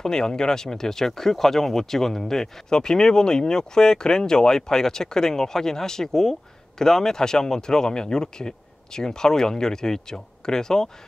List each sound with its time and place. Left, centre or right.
0.0 s speech: left
2.8 s speech: left